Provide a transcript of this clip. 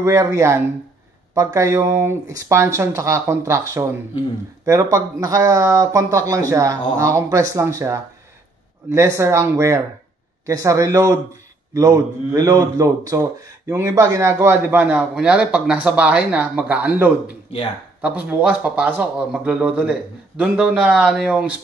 Wear yan pagka yung expansion tsaka contraction. Pero pag naka-contract lang siya, naka-compress lang siya, lesser ang wear kaysa reload, load, reload, load. So, yung iba ginagawa, di ba, na kunyari pag nasa bahay na, mag-unload. Tapos bukas papasok, o maglo-load ulit. Doon daw na ano yung